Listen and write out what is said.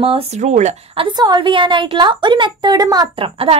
Merz rule അത് solve ചെയ്യാനായിട്ടുള്ള ഒരു മെത്തേഡ് മാത്രം, അതാണ്.